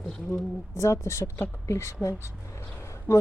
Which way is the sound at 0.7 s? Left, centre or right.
Left.